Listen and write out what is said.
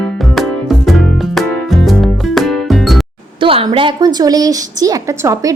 তো আমরা এখন চলে এসেছি একটা চপের।